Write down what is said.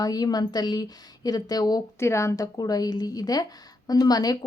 ಈ ಮಂತಲ್ಲಿ ಇರುತ್ತೆ, ಹೋಗ್ತೀರಾ ಅಂತ ಕೂಡ ಇಲ್ಲಿ ಇದೆ. ಒಂದು ಮನೆ.